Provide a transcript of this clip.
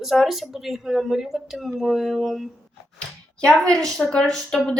Зараз я буду його намалювати милом. Я вирішила, коротше, що буде.